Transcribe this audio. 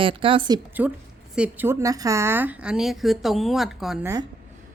8 9 10 ชุด 10 ชุดนะคะ อันนี้คือตรงงวดก่อนนะ